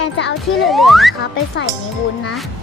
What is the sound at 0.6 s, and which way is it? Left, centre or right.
Speech, centre.